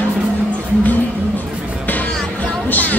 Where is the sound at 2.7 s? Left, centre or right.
Left.